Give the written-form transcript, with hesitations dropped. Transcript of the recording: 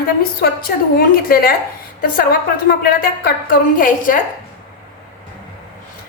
तर मी स्वच्छ धुवून घेतलेल्या आहेत. तर सर्वात प्रथम आपल्याला त्या कट करून घ्यायच्या आहेत.